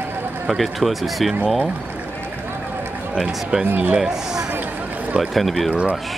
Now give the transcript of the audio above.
Package tours, you see more and spend less, but it tend to be a rush.